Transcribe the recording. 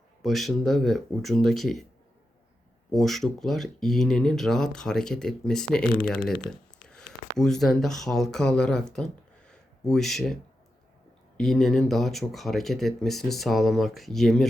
Başında ve ucundaki boşluklar iğnenin rahat hareket etmesini engelledi. Bu yüzden de halka alaraktan bu işi iğnenin daha çok hareket etmesini sağlamak, yemi.